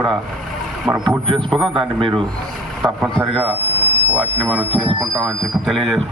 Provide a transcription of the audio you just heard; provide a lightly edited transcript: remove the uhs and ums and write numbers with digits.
కూడా మనం పూర్తి చేసుకుందాం. దాన్ని మీరు తప్పనిసరిగా వాటిని మనం చేసుకుంటామని చెప్పి తెలియజేసుకుంటాం.